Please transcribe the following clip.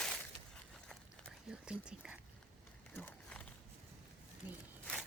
ก็เยอะจริงๆค่ะ ดู นี่